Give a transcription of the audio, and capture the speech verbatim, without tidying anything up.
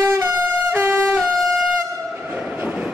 (no speech)